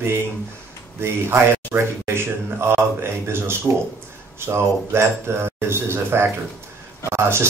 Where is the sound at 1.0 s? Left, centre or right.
Right.